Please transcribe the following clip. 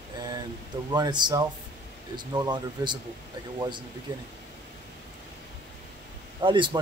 And the run itself is no longer visible like it was in the beginning. At least much.